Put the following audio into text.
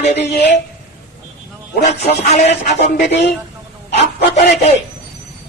দিয়ে 1900 সালের শাসনবিধি অক্ষত রেখে।